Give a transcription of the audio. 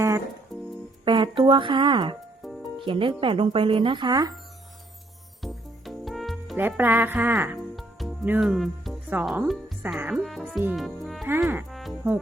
8 8 ตัวค่ะ เขียนเลข 8 ลงไปเลยนะคะ และปลาค่ะ 1 2 3 4 5 6